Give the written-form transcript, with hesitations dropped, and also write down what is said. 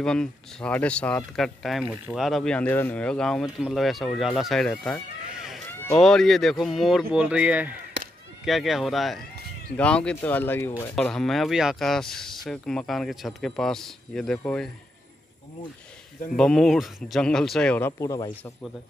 तकरीबन 7:30 का टाइम हो चुका है और अभी अंधेरा नहीं हुआ गांव में, तो मतलब ऐसा उजाला सा ही रहता है। और ये देखो मोर बोल रही है, क्या क्या हो रहा है गांव की तो अलग ही वो है। और हमें अभी आकाश मकान के छत के पास ये देखो ये बमूर जंगल से हो रहा पूरा भाई सब कुछ।